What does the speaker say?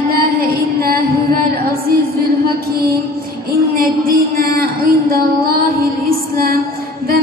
İlahe illa huvel azizül hakim. İnned dîne indallâhil İslam. Ve.